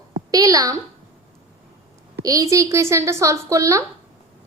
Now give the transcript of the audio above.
পেলাম এই যে ইকুয়েশনটা সলভ করলাম।